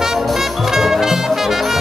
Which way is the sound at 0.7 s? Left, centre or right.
Centre.